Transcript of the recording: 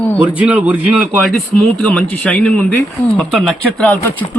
Original quality, smooth గా మంచి shining ఉంది. మొత్తం నక్షత్రాలతో చుట్టూ.